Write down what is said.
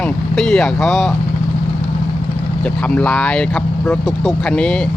เตี้ยเขา จะทำลายครับรถตุกๆคันนี้